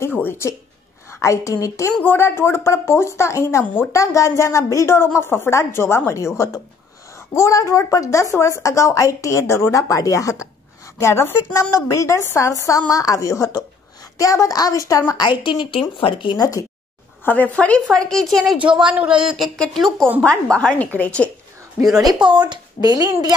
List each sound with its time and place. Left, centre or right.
0.0 s speech: left
1.2 s a woman's voice: left
2.0 s a woman's voice: left
3.6 s speech: centre
3.9 s a woman's voice: left
15.1 s a woman's voice: left
16.3 s a woman's voice: left
17.2 s a woman's voice: left
22.3 s speech: right